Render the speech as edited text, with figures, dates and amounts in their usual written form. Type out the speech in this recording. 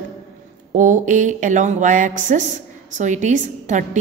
OA along y-axis, so it is 30.